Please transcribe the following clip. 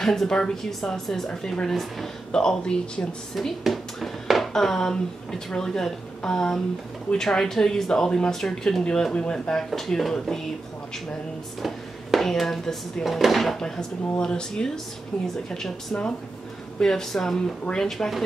Kinds of barbecue sauces. Our favorite is the Aldi Kansas City. It's really good. We tried to use the Aldi mustard, couldn't do it. We went back to the Plochman's, and this is the only ketchup my husband will let us use. He's a ketchup snob. We have some ranch back there.